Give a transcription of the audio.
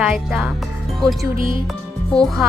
Raita, kachori, poha.